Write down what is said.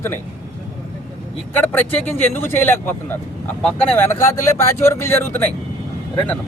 ఇక్కడ ప్రత్యేకించి ఎందుకు చేయలేకపోతున్నారు? ఆ పక్కన వెనకాతలే ప్యాచ్ వర్కులు జరుగుతున్నాయి. రండి అన్న.